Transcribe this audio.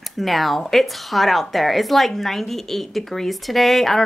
Now, it's hot out there. It's like 98 degrees today. I don't